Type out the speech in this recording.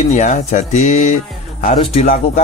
Ya, jadi harus dilakukan.